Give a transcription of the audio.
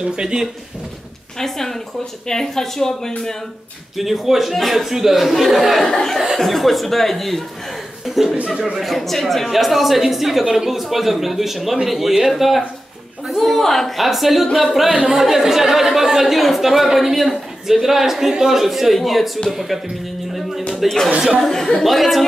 Выходи. А если она не хочет? Я не хочу абонемент. Ты не хочешь, иди отсюда. Ты давай. Не хочешь, сюда иди. Что делать? И остался один стиль, который был использован в предыдущем номере, и это... Вот! Абсолютно правильно, молодец, друзья, давайте поаплодируем. Второй абонемент забираешь ты тоже. Все, иди отсюда, пока ты меня не надоела. Все, молодец.